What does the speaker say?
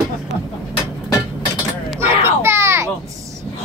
Look at that!